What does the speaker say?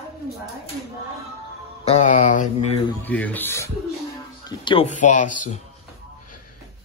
Ai, meu Deus. O que que eu faço?